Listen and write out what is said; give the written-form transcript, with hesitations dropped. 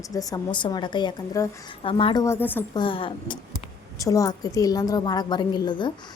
ಸಮೋಸ ಮಾಡೋಕೆ, ಯಾಕಂದ್ರೆ ಮಾಡುವಾಗ ಸ್ವಲ್ಪ ಚಲೋ ಆಗ್ತೈತಿ, ಇಲ್ಲಾಂದ್ರೆ ಮಾಡಕ್ಕೆ ಬರಂಗಿಲ್ಲ ಅದು.